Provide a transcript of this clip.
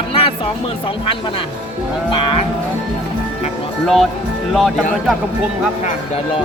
หน้า 22,000พะนะของป๋า ครับเนาะ รอจำนวนยอดกลมๆครับ ค่ะเดี๋ยวรอ